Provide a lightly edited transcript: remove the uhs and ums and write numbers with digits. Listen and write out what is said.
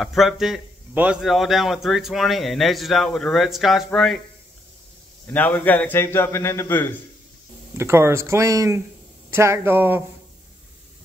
I prepped it, buzzed it all down with 320, and edged it out with the red Scotch-Brite. And now we've got it taped up and in the booth. The car is clean, tacked off.